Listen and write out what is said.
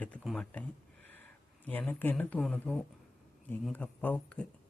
எடுத்துக்க மாட்டேன். எனக்கு என்ன தோணுதோ, எங்கள் அப்பாவுக்கு.